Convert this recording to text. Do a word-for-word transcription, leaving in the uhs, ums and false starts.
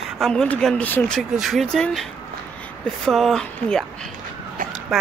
I'm going to go and do some trick-or-treating before, yeah.